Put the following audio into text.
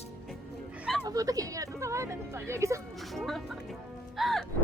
아, 보드게임이라도 사와야 되는 거 아니야, 여기서?